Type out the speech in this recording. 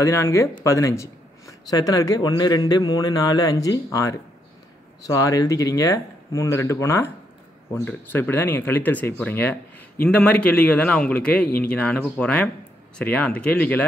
14, 15. So எத்தனை இருக்குது? 1 2 3 4 5 6. So 6 எழுதிக்கிறீங்க. 3 2 போனால் 1. ஸோ இப்படி தான் நீங்கள் கழித்தல் செய்ய போகிறீங்க. இந்த மாதிரி கேள்விகள் தான் நான் உங்களுக்கு இன்றைக்கி நான் அனுப்ப போகிறேன். சரியா? அந்த கேள்விகளை